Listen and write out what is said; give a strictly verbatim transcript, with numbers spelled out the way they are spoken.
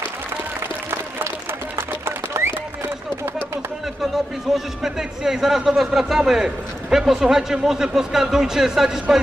A teraz lecimy z Januszem Palikotem, Kontą i resztą chłopaków z Wolnych Konopi złożyć petycję i zaraz do was wracamy. Wy posłuchajcie muzy, poskandujcie, sadzić.